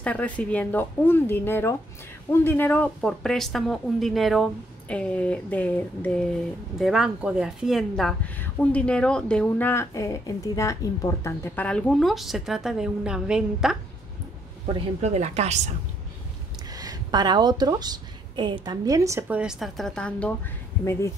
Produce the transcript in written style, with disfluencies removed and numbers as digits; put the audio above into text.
Estar recibiendo un dinero por préstamo, un dinero de banco, de hacienda, un dinero de una entidad importante. Para algunos se trata de una venta, por ejemplo, de la casa. Para otros también se puede estar tratando, me dice